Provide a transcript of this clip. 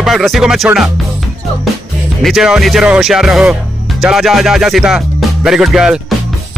रस्सी को मत छोड़ना, नीचे रहो, नीचे रहो, होशियार रहो। चल आजा आजा आजा सीता, very good girl.